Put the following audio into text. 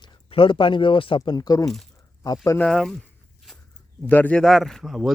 Flood पाणी व्यवस्थापन करून आपण दर्जेदार.